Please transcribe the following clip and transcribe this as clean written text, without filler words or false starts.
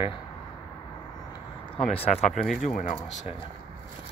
Ah mais ça attrape le mildiou maintenant.